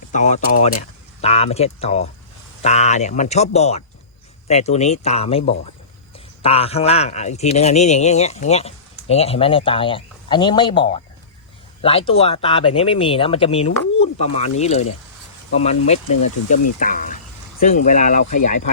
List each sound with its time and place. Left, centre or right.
0.1 s speech: centre